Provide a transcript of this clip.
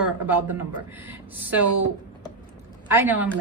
About the number. So I know I'm